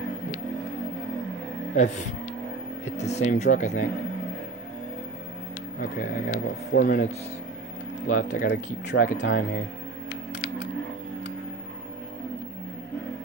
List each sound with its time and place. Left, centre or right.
2.8 s speech: left
5.8 s speech: left
8.8 s speech: left